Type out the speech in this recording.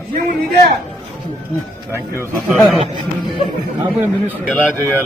Thank you, సంతోషం. ఎలా చేయాలి?